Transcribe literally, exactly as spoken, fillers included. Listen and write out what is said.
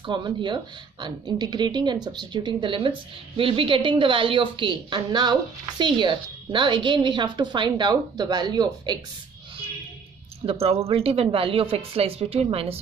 Common here and integrating and substituting the limits, we'll be getting the value of k. And now see here, now again we have to find out the value of x. The probability when value of x lies between minus